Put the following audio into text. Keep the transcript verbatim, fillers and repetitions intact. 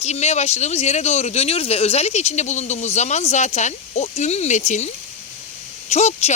İnmeye başladığımız yere doğru dönüyoruz ve özellikle içinde bulunduğumuz zaman zaten o ümmetin çokça